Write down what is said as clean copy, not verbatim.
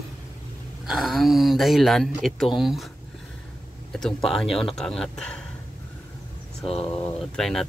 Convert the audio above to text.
Ang dahilan, itong paa niya o nakaangat. So try natin.